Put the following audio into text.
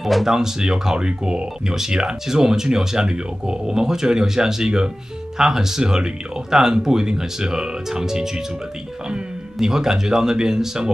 我们当时有考虑过纽西兰，其实我们去纽西兰旅游过，我们会觉得纽西兰是一个它很适合旅游，但不一定很适合长期居住的地方。你会感觉到那边生活。